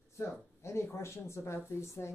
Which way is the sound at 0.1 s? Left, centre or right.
Left.